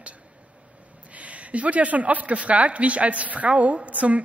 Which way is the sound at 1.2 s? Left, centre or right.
Right.